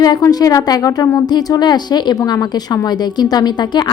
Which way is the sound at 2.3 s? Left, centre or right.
Left.